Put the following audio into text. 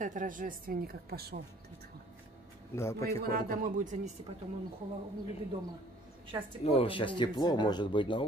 Это рожественник как пошел. Да, но его надо домой будет занести потом, он любит дома. Сейчас тепло. Ну, сейчас тепло, да. Может быть, на